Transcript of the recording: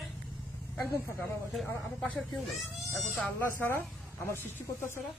একদম ফাঁকা, আমার পাশে কেউ নেই, এখন তো আল্লাহ ছাড়া, আমার সৃষ্টিকর্তা ছাড়া।